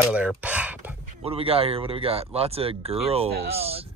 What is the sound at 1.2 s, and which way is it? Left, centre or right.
Speech, centre.